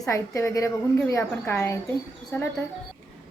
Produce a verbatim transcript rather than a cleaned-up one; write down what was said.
साहित्य वगैरे बघून घेऊया आपण काय आहे ते. चला तर.